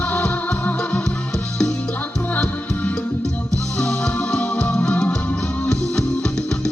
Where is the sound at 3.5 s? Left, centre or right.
Centre.